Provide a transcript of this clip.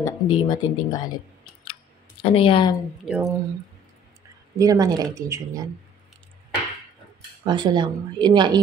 Hindi matinding galit. Ano yan, yung hindi naman nila intention yan. Kaso lang, yun nga.